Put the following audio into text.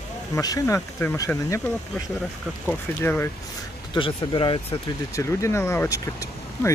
Машина, этой машины не было в прошлый раз, как кофе делают. Тут уже собираются, вот видите, люди на лавочке. Ну,